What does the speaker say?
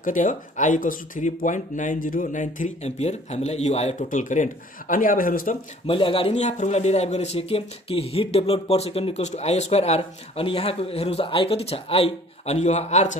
कति आयो? I equals to 3.9093 ampere हामीलाई यो आयो टोटल करेन्ट। अनि अब हेर्नुहोस् त, मैले अगाडि नै यहाँ फर्मुला डिराइभ गरेको थिएँ के कि heat developed per second equals to I square R। अनि यहाँको हेर्नुहोस् त, आई कति छ? आई, अनि यो आर छ।